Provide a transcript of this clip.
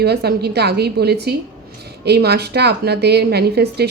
আমি কিন্তু আগেই বলেছি, এই মাসটা আপনাদের ম্যানিফেস্টেশন।